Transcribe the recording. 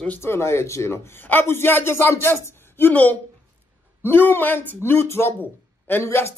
So still na yɛ kye no. Abusua, I'm just, new month, new trouble, and we are.